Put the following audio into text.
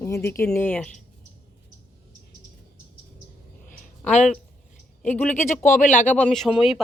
এদিকে নেই আর। আর এগুলিকে যে কবে লাগাবো আমি সময়ই।